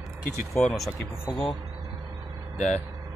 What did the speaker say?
Kicsit kormos a kipufogó, de